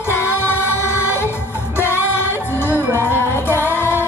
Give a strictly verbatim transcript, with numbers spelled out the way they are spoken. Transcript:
まずは。